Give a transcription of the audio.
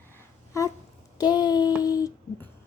At cake!